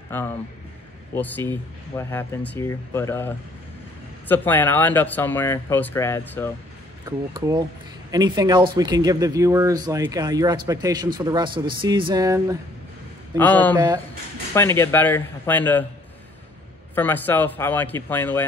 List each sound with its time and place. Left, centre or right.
0.1 s speech: centre
7.1 s speech: centre
13.4 s speech: centre
13.7 s speech: centre
14.5 s speech: centre
16.9 s speech: centre